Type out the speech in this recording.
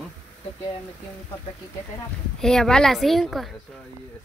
Que metió mi papi aquí, ¿qué será? Ella va a las 5. Eso ahí.